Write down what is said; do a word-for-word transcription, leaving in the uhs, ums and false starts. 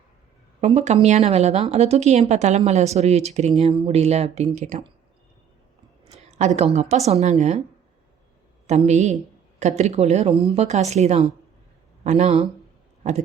ரொம்ப கம்மியான விலை தான், அதை தூக்கி ஏன்பா தலை மேலே சொருகி வச்சுக்கிறீங்க முடியல அப்படின்னு கேட்டான். அதுக்கு அவங்க அப்பா சொன்னாங்க, தம்பி கத்திரிக்கோல் ரொம்ப காஸ்ட்லி தான், ஆனால் அது.